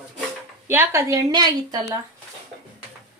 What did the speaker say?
ಯಾಕದು ಎಣ್ಣೆ ಆಗಿತ್ತಲ್ಲ?